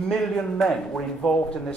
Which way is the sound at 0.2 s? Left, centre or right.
Centre.